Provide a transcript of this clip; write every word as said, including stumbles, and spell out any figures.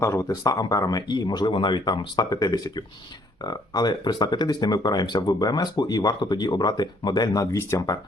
Навантажувати ста амперами і, можливо, навіть там ста п'ятдесятьма. Е, Але при ста п'ятдесяти ми впираємося в B M S і варто тоді обрати модель на двісті ампер.